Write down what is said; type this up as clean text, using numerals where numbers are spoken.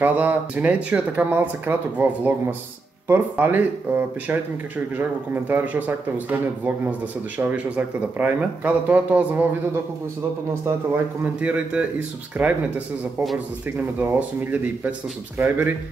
Така да, извинете што е така малце краток во влогмас прв, али пишајте ми, како што ви кажах, во коментари што сакате во следниот влогмас да се дешава и што сакате да правиме. Така да тоа е тоа за во видео, доколку ви се допадна, оставете лајк, коментирајте и субскрајбнете се за побрзо да стигнеме до 8500 субскрајбери.